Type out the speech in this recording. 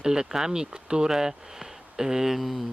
Lekami, które